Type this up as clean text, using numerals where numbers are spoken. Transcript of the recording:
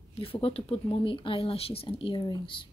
You forgot to put mommy eyelashes and earrings.